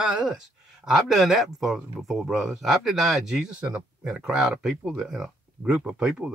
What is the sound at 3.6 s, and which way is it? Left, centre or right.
Speech, centre.